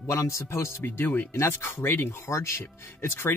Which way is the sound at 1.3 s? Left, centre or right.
Left.